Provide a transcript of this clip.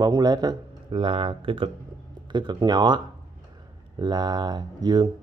Bóng led đó là cái cực nhỏ là dương.